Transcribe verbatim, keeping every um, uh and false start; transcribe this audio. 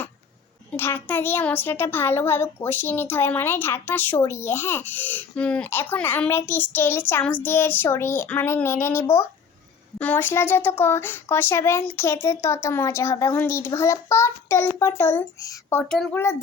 ঢাকনা দিয়ে মশলাটা ভালোভাবে কষিয়ে নিতে হবে, মানে ঢাকনা সরিয়ে। হ্যাঁ, এখন আমরা একটি স্টিলের চামচ দিয়ে সরিয়ে মানে নেড়ে নিব। মশলা যত কষাবেন খেতে তত মজা হবে। এখন দিয়ে দিব হলো পটল। পটল পটলগুলো।